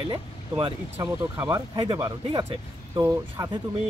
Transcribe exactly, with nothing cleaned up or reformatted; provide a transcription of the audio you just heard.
তোমার ইচ্ছা মতো খাবার খাইতে পারো, ঠিক আছে? তো সাথে তুমি।